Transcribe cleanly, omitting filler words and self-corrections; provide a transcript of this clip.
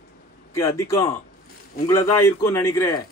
அதிகம் உங்களை தான் இருக்கும்னு நினைக்கிறேன்.